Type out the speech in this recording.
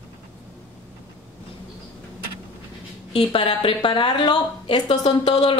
Y para prepararlo, estos son todos